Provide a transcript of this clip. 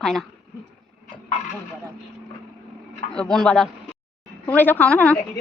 খাই না। বন বাদাল তোমরা এসব খাও না কেন?